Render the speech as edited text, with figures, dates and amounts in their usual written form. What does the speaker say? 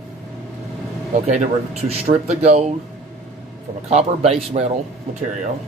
Okay, to strip the gold from a copper base metal material.